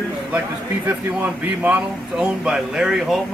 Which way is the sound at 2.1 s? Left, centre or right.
Centre.